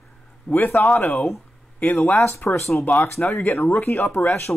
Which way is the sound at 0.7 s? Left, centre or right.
Centre.